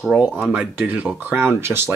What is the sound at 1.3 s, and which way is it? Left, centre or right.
Speech, right.